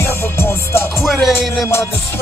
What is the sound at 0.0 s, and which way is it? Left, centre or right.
Music, left.